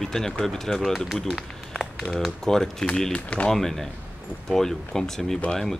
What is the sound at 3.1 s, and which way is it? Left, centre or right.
Speech, left.